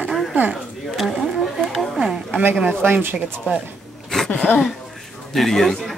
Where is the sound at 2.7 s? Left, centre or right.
Right.